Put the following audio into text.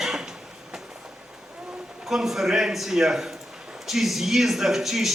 Конференціях, чи з'їздах, чи